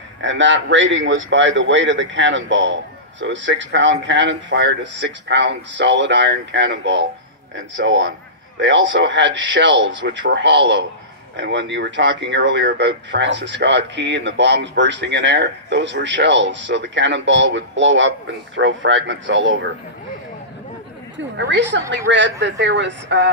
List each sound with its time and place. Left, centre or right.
0.2 s a man's voice: right
21.4 s a man's voice: right